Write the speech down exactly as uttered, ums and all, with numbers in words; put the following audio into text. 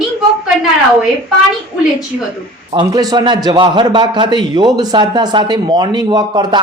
Walk કરનારાઓએ પાણી ઉલેચ્યું હતું. અંકલેશ્વરના જવાહરબાગ ખાતે યોગ સાધના સાથે મોર્નિંગ વોક કરતા.